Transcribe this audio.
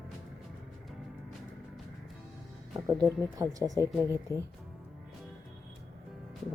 अगोदर मी खालच्या साईडने घेते.